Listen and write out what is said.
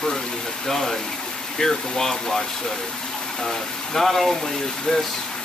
Crew have done here at the Wildlife Center. Not only is this